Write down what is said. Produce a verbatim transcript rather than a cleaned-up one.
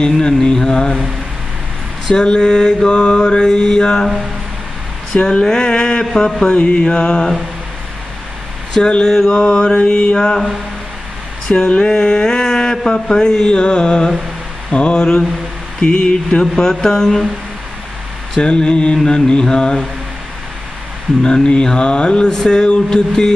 ननिहाल। चले गौरैया चले पपैया, चले गौरैया चले पपैया, और कीट पतंग चले ननिहाल। ननिहाल से उठती।